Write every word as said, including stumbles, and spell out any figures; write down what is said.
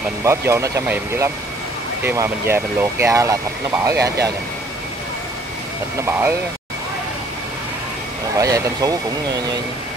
Mình bóp vô nó sẽ mềm dữ lắm. Khi mà mình về mình luộc ra là thịt nó bở ra hết trơn rồi. Thịt nó bở. Bởi vậy tôm sú cũng.